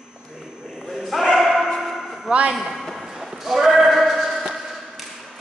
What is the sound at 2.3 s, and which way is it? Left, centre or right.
Speech, right.